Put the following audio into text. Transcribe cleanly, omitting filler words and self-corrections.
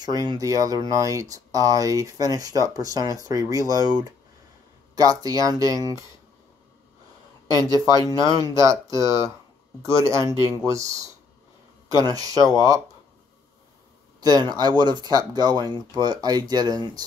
Stream the other night, I finished up Persona 3 Reload, got the ending, and if I'd known that the good ending was gonna show up, then I would have kept going, but I didn't.